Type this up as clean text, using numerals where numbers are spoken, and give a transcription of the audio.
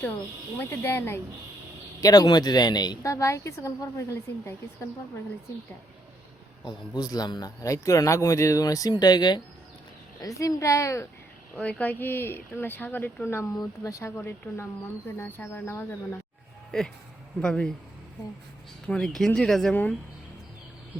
তো ঘুমাইতে দেয় নাই। কেডা ঘুমাইতে দেয় নাই? তার ভাই কিছুক্ষণ পর পর খালি চিন্তায়, কিছুক্ষণ পর পর খালি চিন্তায়। ও মা, বুঝলাম না, রাইত করে না ঘুমাইতে দিলে তোমার সিমটাই গায়ে। চিমটায় ওই কয় কি তোমার সাগরে একটু নামমু, তোমার সাগরে একটু নামমু। আমি কই না, সাগরে নামা যাবে না। ভাবি, হ্যাঁ। তোমার এই গেঞ্জিটা যেমন।